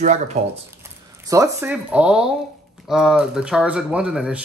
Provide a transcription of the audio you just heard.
Dragapult. So let's save all the Charizard ones and then